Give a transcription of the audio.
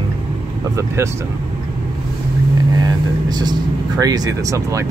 Of the piston. And it's just crazy that something like